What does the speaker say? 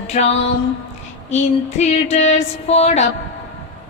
Drum in theatres for a